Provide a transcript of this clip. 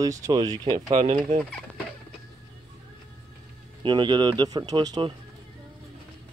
These toys, you can't find anything? You want to go to a different toy store?